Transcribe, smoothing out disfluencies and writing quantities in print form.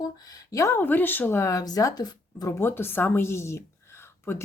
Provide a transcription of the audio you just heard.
Я вирішила взяти в роботу саме її.